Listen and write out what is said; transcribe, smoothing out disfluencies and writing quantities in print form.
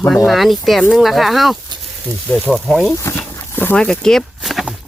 มันมาอีกแต้มหนึงละค่ะเฮา นี่ได้ทอดหอย บ่หอยก็เก็บ